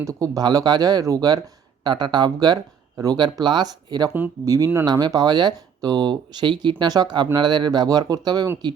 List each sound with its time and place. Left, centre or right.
0.0 s speech: right
1.8 s speech: right
4.4 s speech: right
4.9 s speech: right